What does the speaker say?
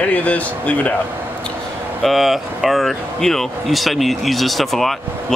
Any of this, leave it out. You know, you see me use this stuff a lot.